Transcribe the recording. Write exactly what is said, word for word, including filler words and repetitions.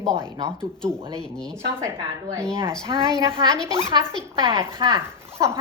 บ่อยๆเนาะจุๆอะไรอย่างนี้ มีช่องใส่การ์ดด้วย เนี่ยใช่นะคะ อันนี้เป็นคลาสสิกแปดค่ะ